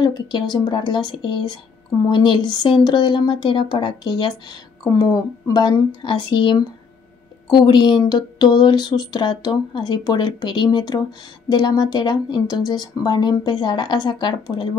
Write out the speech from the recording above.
Lo que quiero sembrarlas es como en el centro de la matera para que ellas, como van así cubriendo todo el sustrato, así por el perímetro de la matera, entonces van a empezar a sacar por el